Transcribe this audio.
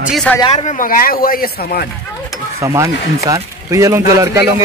25,000 में मंगाया हुआ ये सामान। सामान इंसान। तो ये लोग जो लड़का लोग।